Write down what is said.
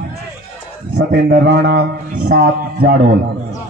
Satyendra Rana 7 Jadol.